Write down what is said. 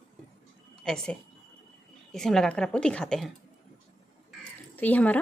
ऐसे। इसे हम लगाकर आपको दिखाते हैं। तो ये हमारा।